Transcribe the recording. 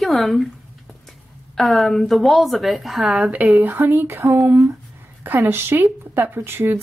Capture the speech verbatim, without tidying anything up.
Um, the walls of it have a honeycomb kind of shape that protrudes.